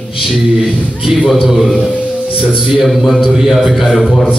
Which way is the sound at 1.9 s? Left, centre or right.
Right.